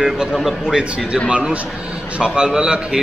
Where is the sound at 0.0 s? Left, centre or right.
Centre.